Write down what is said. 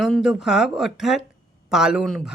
আনন্দ ভাব অর্থাৎ পালন ভাব।